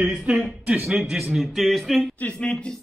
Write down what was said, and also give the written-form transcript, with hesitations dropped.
Disney, Disney, Disney, Disney, Disney, Disney.